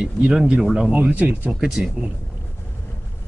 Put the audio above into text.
이런 길 올라오는 거 있죠, 있죠. 그치? 응.